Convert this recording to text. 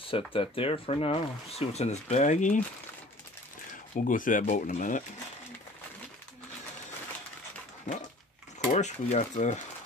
Set that there for now. See what's in this baggie. We'll go through that boat in a minute. Well, of course, we got the